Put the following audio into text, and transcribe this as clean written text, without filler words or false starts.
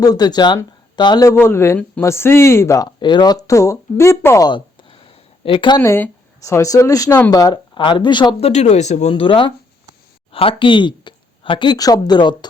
বলতে চান তাহলে বলবেন মাসিবা, এর অর্থ বিপদ। এখানে 46 নাম্বার আরবি শব্দটি রয়েছে বন্ধুরা হাকিক। হাকিক শব্দের অর্থ।